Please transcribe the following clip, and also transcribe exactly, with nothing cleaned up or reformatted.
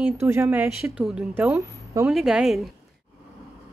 E tu já mexe tudo. Então, vamos ligar ele.